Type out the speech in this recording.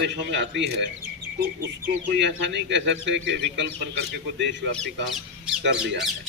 देशों में आती है तो उसको कोई ऐसा नहीं कह सकते कि विकल्प बन करके कोई देशव्यापी काम कर लिया है।